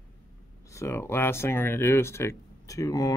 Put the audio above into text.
So last thing we're going to do is take two more.